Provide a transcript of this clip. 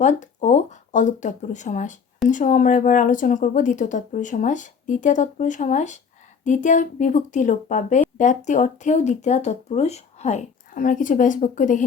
পদ ও অলুক তৎপুরুষ সমাস। সো আমরা এবার আলোচনা করব দ্বিতীয় তৎপুরুষ সমাস। দ্বিতীয় তৎপুরুষ সমাস দ্বিতীয় বিভক্তি লোপ পাবে, ব্যাপ্তি অর্থেও দ্বিতীয় তৎপুরুষ হয়। আমরা কিছু ব্যাসবাক্য দেখে।